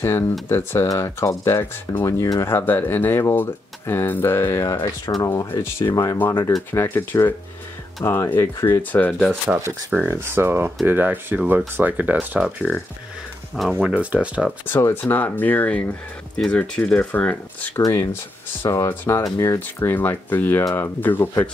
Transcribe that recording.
10 that's called DeX. And when you have that enabled and a external HDMI monitor connected to it, it creates a desktop experience. So it actually looks like a desktop here, Windows desktop. So it's not mirroring. These are two different screens. So it's not a mirrored screen like the Google Pixel.